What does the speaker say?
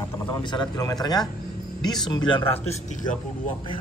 Teman-teman bisa lihat kilometernya di 932 perak.